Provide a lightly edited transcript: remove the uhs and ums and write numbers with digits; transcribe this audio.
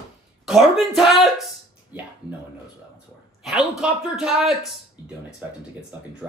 Carbon tax? Yeah, no one knows what that one's for. Helicopter tax? You don't expect him to get stuck in traffic.